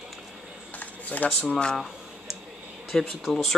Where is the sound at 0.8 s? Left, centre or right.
Left.